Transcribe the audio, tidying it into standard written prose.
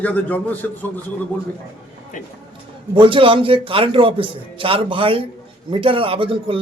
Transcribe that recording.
যাদের জন্ম সে তো সন্ত্রাসের কথা বলবে। বলছিলাম যে কারেন্টের অফিসে চার ভাই মিটারের আবেদন করলে।